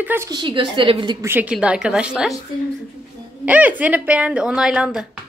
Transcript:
Birkaç kişiyi gösterebildik bu şekilde arkadaşlar. Gösterir misin? Çok güzel değil mi? Evet, Zeynep beğendi, onaylandı.